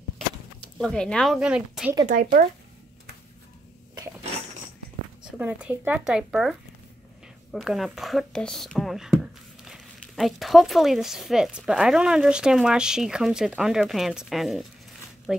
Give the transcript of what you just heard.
Okay, now we're gonna take a diaper. Okay, so we're gonna take that diaper. We're gonna put this on her. Hopefully this fits, but I don't understand why she comes with underpants and like.